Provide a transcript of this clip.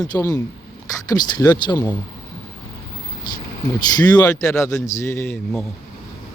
좀 가끔씩 들렸죠, 뭐. 뭐 주유할 때라든지 뭐.